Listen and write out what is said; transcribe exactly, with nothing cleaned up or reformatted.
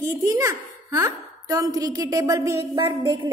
की थी ना। हाँ, तो हम थ्री की टेबल भी एक बार देख।